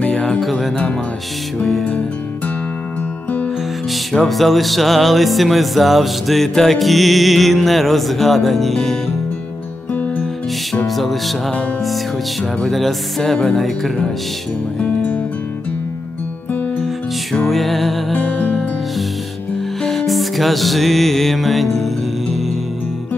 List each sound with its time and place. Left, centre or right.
0.0 s music: centre
3.9 s music: centre
11.0 s music: centre
12.6 s music: centre
17.5 s music: centre
18.1 s music: left
19.8 s music: centre